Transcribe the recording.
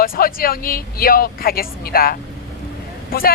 서지영이 이어가겠습니다. 부산.